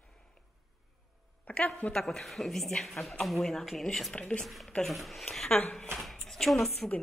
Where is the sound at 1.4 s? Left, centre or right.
Left.